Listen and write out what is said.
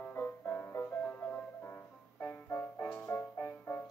(no speech)